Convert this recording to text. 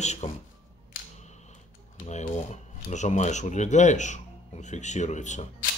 Колесиком. На его нажимаешь, выдвигаешь, он фиксируется.